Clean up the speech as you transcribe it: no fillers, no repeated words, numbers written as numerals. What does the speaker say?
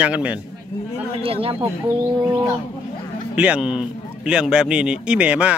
ยังกันแม่น มันมาเลี้ยงยามพ่อปู่ เลี้ยงแบบนี้นี่ อีแม่มา